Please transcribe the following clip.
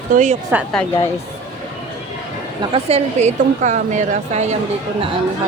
Tuyok sa ta, guys. Naka-selfie itong camera. Sayang di ko na ano.